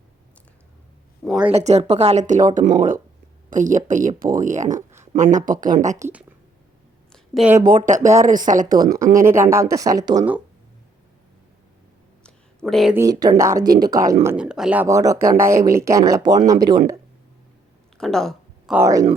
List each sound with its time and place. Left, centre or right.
1.2 s speech: centre
1.5 s speech: right
6.0 s speech: centre
7.1 s a sound: centre
8.2 s speech: right
9.1 s speech: centre
12.6 s speech: centre
17.9 s speech: centre